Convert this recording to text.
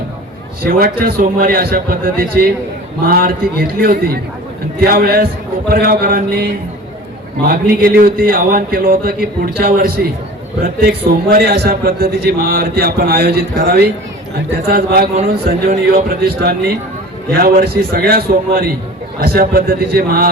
शेवटच्या सोमवारी अशा पद्धतीची महाआरती घेतली होती आणि त्यावेळेस कोपरगावकरांनी मागणी केली होती, आवाहन केलं होतं की पुढच्या वर्षी प्रत्येक सोमवारी अशा पद्धतीची महाआरती आपण आयोजित करावी. आणि त्याचाच भाग म्हणून संजीवनी युवा प्रतिष्ठाननी या वर्षी सगळ्या सोमवारी अशा पद्धतीची महा.